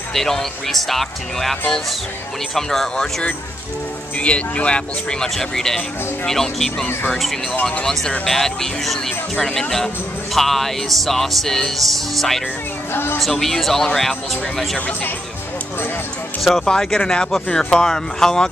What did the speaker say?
They don't restock to new apples. When you come to our orchard, you get new apples pretty much every day. We don't keep them for extremely long. The ones that are bad, we usually turn them into pies, sauces, cider. So we use all of our apples for pretty much everything we do. So if I get an apple from your farm, how long